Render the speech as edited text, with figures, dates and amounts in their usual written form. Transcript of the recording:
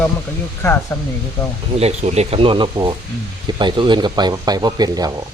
มันก็อยู่ค่าซ้ำนี่คือเก่า เลขสูตรเลขคำนวณเนาะปู สิไปตัวอื่นก็ไปบ่เป็นแล้ว